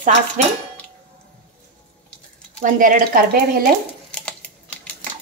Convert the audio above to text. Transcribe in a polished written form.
ಸಾಸಿವೆ, ಒಂದೆರಡು ಕರಿಬೇವು ಎಲೆ.